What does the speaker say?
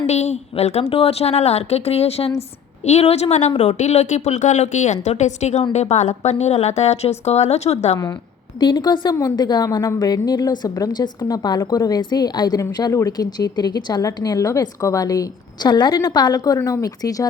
అండి, welcome to our channel RK Creations. ఈరోజు మనం రోటీలోకి పుల్కాలోకి ఎంతో టేస్టీగా ఉండే పాలక్ పన్నీర్ ఎలా తయారు చేసుకోవాలో చూద్దాము. దీనికోసం ముందుగా మనం వేడి నీళ్ళలో శుభ్రం చేసుకున్న పాలకూర వేసి 5 నిమిషాలు ఉడికించి తిరిగి చల్లటి నీళ్ళలో వేసుకోవాలి. చల్లారిన పాలకూరను మిక్సీ జార్.